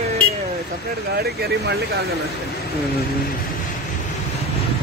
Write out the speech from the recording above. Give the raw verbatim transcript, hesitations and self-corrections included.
Separate ಗಾಡಿ carry ಮಾಡ್ಲಿಕ್ಕೆ ಆಗಲ್ಲ ಅಷ್ಟೇ. ಹ್ಞೂ ಹ್ಞೂ.